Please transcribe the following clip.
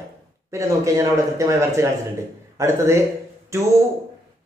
പിന്നെ നോക്കിയാൽ ഞാൻ അവിടെ കൃത്യമായി വരച്ച് കാണിച്ചിട്ടുണ്ട്. അടുത്തത് 2.